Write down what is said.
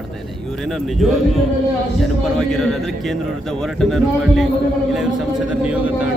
ಮಾಡ್ತಾ ಇದೆ. ಇವರೇನಾದ್ರು ನಿಜವಾಗ್ಲೂ ಜನಪರವಾಗಿರೋರಾದ್ರೆ ಕೇಂದ್ರ ವಿರುದ್ಧ ಹೋರಾಟನಾದ್ರು ಮಾಡಲಿ, ಇಲ್ಲ ಇವ್ರ ಸಂಸದರ ನಿಯೋಗ ತಗೊಂಡು.